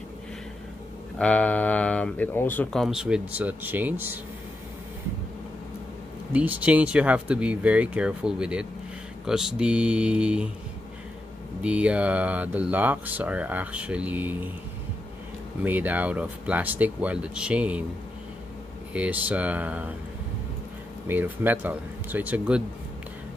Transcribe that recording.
It also comes with chains. These chains, you have to be very careful with it, because the locks are actually made out of plastic, while the chain is made of metal. So it's a good